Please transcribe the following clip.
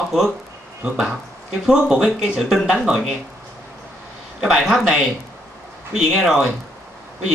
Phước, phước báo, cái phước của cái sự tinh tấn ngồi nghe. Cái bài pháp này quý vị nghe rồi, quý vị.